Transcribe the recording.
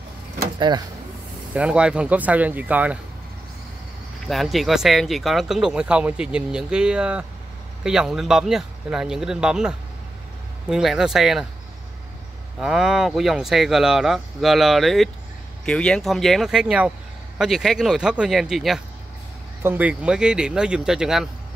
Đây nè, Trần Anh quay phần cốp sau cho anh chị coi nè. Nè anh chị coi xe, anh chị coi nó cứng đụng hay không, anh chị nhìn những cái dòng đinh bấm nha. Đây là những cái đinh bấm nè, nguyên bản theo xe nè. Đó, của dòng xe GL đó, GLDX, kiểu dáng form dáng nó khác nhau, nó chỉ khác cái nội thất thôi nha anh chị nha. Phân biệt mấy cái điểm đó dùm cho Trần Anh.